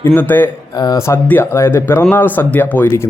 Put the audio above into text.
ഇന്നത്തെ സദ്യ, അതായത് പിറന്നാൾ സദ്യ പോയിരിക്കുന്നത്.